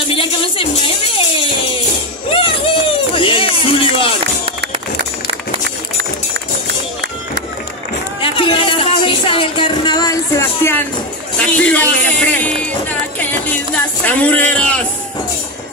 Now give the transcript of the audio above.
Mirá cómo se mueve. Bien, Sullivan. Las pibas las más bellas del carnaval, Sebastián. Las pibas. Qué linda, qué linda. Las mureras.